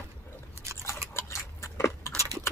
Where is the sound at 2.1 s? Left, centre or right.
Right.